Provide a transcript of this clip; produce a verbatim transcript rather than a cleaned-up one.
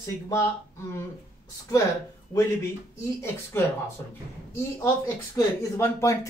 Sigma square will be E x square, हा sorry, E of x square is one point.